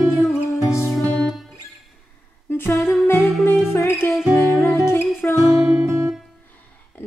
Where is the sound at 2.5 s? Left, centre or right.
Left.